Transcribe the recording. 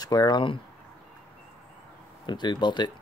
Square on them. To bolt it.